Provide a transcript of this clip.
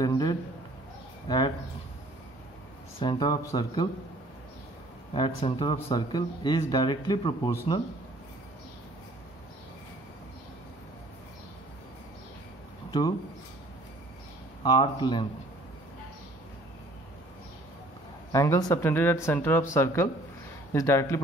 Subtended at center of circle, at center of circle is directly proportional to arc length. Angle subtended at center of circle is directly